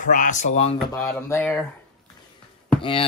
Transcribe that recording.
Cross along the bottom there. And